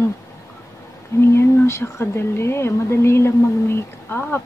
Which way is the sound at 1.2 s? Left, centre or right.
Left.